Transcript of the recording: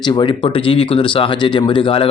വഴിപ്പെട്ട് ജീവിക്കുന്നൊരു സാഹചര്യം ഒരു കാലഘട്ടം.